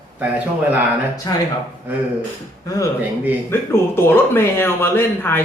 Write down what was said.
แต่ช่วงเวลานะ ใช่ครับ เออ เออ เจ๋งดี นึกดูตั๋วรถเมล์เอามาเล่นทาย